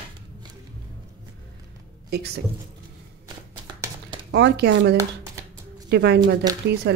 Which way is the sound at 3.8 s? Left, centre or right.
Centre.